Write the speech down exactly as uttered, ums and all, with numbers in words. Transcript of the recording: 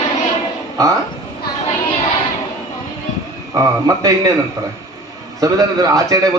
ಆ ಆ, ಮತ್ತೆ ಇನ್ನೇನಂತಾರೆ? ಸಂವಿಧಾನದ ಆಚರಣೆ.